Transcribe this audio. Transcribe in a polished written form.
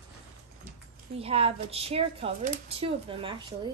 We have a chair cover, two of them actually.